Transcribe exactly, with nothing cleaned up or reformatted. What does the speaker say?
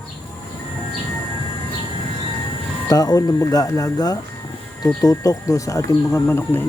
Tao na mag-aalaga, tututok doon sa ating mga manok na.